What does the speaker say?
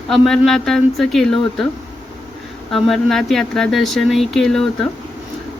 अमरनाथांचं केलं होतं. अमरनाथ यात्रा दर्शनही केलं होतं.